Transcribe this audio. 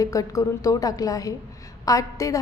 Cut करून तो टाकला आहे. 8 ते 10.